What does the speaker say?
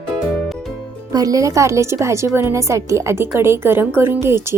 भरलेल्या कारल्याची भाजी बनवण्यासाठी आधी कढई गरम करून घ्यायची.